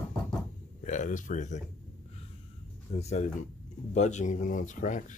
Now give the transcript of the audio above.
Yeah, it is pretty thick. It's not even budging even though it's cracked.